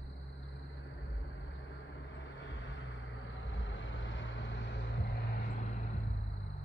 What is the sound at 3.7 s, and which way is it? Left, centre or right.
Vehicle, left.